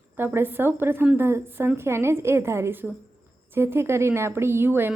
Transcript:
તો આપણે સૌ પ્રથમ સંખ્યાને જ એ ધારીશું, જેથી કરીને આપણી યુઆઈ.